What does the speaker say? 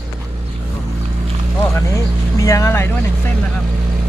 โอ้คันนี้มียางอะไหล่ด้วยหนึ่งเส้นนะครับ